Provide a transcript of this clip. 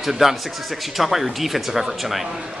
Down to 66. You talk about your defensive effort tonight.